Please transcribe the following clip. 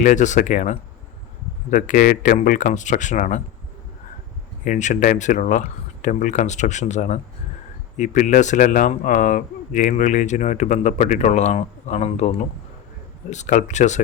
Villages ഒക്കെയാണ്. ഇതൊക്കെ temple കൺസ്ട്രക്ഷനാണ്. Ancient ടൈംസിലുള്ള temple constructions ആണ്. ഈ പില്ലേഴ്സിലെല്ലാം ജെയിൻ റിലീജിയനുമായിട്ട് ബന്ധപ്പെട്ടിട്ടുള്ളതാണെന്ന് തോന്നുന്നു സ്കൾപ്ചേഴ്സ്.